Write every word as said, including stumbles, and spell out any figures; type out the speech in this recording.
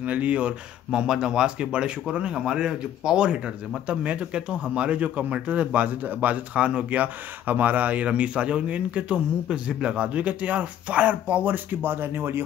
अली और मोहम्मद नवाज़ के बड़े शुक्र होने हमारे जो पावर हिटर्स हैं, मतलब मैं तो कहता हूँ हमारे जो कमेंटर है बाजिद बाजिद खान हो गया, हमारा ये रमीज़ राजा हो गया, इनके तो मुंह पे जिप लगा दो। ये कहते हैं यार फायर पावर इसके बाद आने वाली है।